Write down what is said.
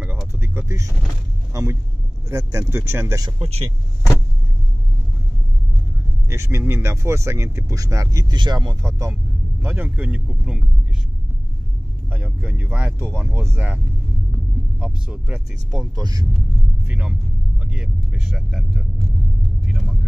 Meg a hatodikat is. Amúgy rettentő csendes a kocsi. És mint minden Volkswagen típusnál, itt is elmondhatom, nagyon könnyű kuplung, és nagyon könnyű váltó van hozzá, abszolút precíz, pontos, finom a gép, és rettentő finoman.